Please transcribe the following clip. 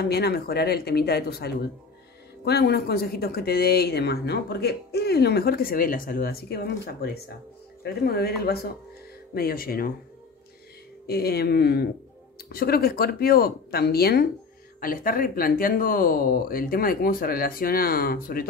También a mejorar el temita de tu salud, con algunos consejitos que te dé y demás, ¿no? Porque es lo mejor que se ve la salud, así que vamos a por esa. Tratemos de ver el vaso medio lleno. Yo creo que Scorpio también, al estar replanteando el tema de cómo se relaciona, sobre todo